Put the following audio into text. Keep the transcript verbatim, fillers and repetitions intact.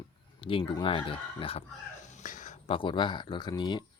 ยิ่งดูง่ายเลยนะครับ ปรากฏว่ารถคันนี้